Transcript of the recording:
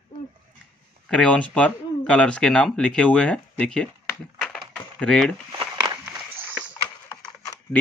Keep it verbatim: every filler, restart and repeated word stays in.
Crayons पर colours के नाम लिखे हुए हैं, देखिए रेड।